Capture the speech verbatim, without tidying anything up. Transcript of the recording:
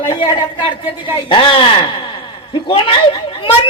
येड्यात काढते ती काय? हा, ही कोण आहे? मम्मी.